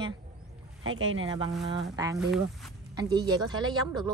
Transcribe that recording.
Thấy cây này là bằng tàn đều không? Anh chị về có thể lấy giống được luôn.